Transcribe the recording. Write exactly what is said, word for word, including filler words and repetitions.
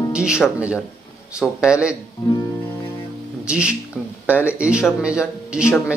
D sharp major. So पहले जी पहले A sharp major, D sharp major.